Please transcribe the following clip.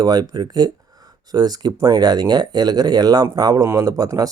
வாய்ப்பு இருக்குது. ஸோ இதை ஸ்கிப் பண்ணிடாதீங்க. இதில் இருக்கிற எல்லா ப்ராப்ளம் வந்து பார்த்தோன்னா.